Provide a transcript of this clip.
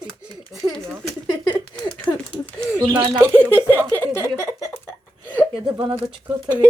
Cik cik bakıyor. Bunlar ne yapıyor bu saatte diyor. Ya da bana da çikolata.